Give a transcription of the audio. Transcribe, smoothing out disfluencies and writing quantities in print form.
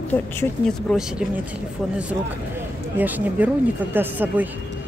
То чуть не сбросили мне телефон из рук. Я ж не беру никогда с собой.